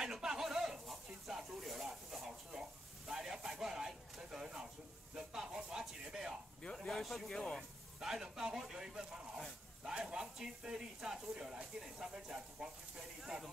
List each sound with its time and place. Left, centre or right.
0.0 s snake: centre
3.1 s a sound: centre
5.1 s speech: centre
6.6 s a sound: left
6.9 s speech: centre
8.0 s speech: centre